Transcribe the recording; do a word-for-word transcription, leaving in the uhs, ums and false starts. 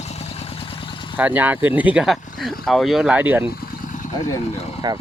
ถ้ายาขึ้นนี่ก็ เอาอยู่หลายเดือน หลายเดือนแล้ว ครับ